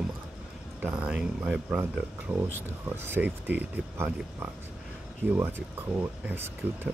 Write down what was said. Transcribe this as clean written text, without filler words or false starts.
Dying, my brother closed her safety deposit box. He was co-executor.